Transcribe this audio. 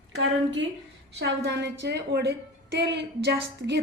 कारण की साबुदाण्याचे वडे तेल जास्त घेत.